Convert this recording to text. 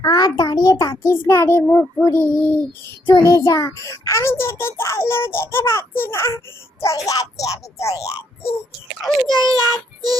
আর দাঁড়িয়ে থাকিস না রে মুখপুরি, চলে যা। আমি যেতে চাইলেও যেতে পারছি না। চলে যাচ্ছি, আমি চলে যাচ্ছি, আমি চলে যাচ্ছি।